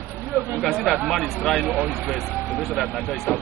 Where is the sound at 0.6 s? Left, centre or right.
Centre.